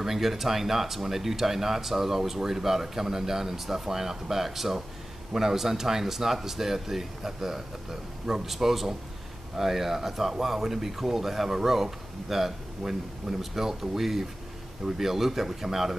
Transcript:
Been good at tying knots, and when I do tie knots, I was always worried about it coming undone and stuff flying out the back. So when I was untying this knot this day at the Rogue Disposal, I thought, wow, wouldn't it be cool to have a rope that when it was built to weave, there would be a loop that would come out of